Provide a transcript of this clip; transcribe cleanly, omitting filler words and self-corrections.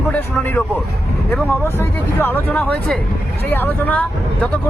কোর্টের শুনানির ওপর। এবং অবশ্যই যে কিছু আলোচনা হয়েছে, সেই আলোচনা যতক্ষণ